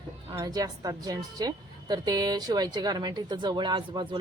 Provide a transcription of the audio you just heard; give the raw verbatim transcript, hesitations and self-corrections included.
अ, जे असतात जेंट्सचे, तर ते शिवायचे गारमेंट इथं जवळ आजूबाजूला.